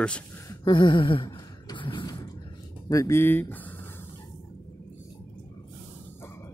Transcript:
Beep, beep.